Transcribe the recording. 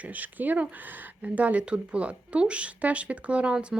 Шкіру. Далі тут була туш теж від Clarins.